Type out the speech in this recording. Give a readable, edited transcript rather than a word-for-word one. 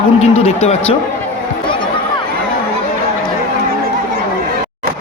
আগুন কিন্তু দেখতে পাচ্ছ।